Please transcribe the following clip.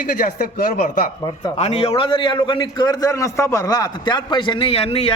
जास्त कर भरतात. भरतात, आणि एवढा जर या लोकांनी कर जर नसता भरला तर त्याच पैशांनी यांनी या.